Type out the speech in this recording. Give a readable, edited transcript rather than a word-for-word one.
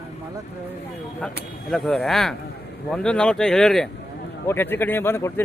ಎಲ್ಲ ಹೋಗ್ಯಾರ. 1.45 ಹೇಳಿರಿ. ಒಟ್ಟು ಹೆಚ್ಚು ಕಡಿಮೆ ಬಂದು ಕೊಡ್ತೀರಿ.